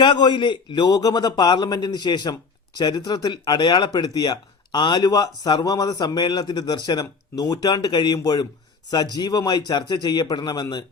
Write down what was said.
ചിക്കാഗോയിലെ ലോകമത പാർലമെന്റിന് ശേഷം ചരിത്രത്തിൽ അടയാളപ്പെടുത്തിയ ആലുവ സർവമത സമ്മേളനത്തിന്റെ ദർശനം നൂറ്റാണ്ട് കഴിയുമ്പോഴും സജീവമായി ചർച്ച ചെയ്യപ്പെടണമെന്ന്.